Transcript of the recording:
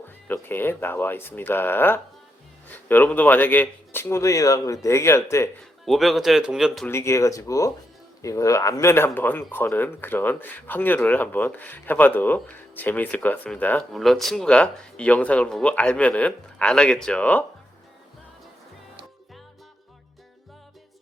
이렇게 나와 있습니다. 여러분도 만약에 친구들이랑 내기할 때 500원짜리 동전 돌리기 해가지고 이거 앞면에 한번 거는 그런 확률을 한번 해봐도 재미있을 것 같습니다. 물론 친구가 이 영상을 보고 알면은 안 하겠죠.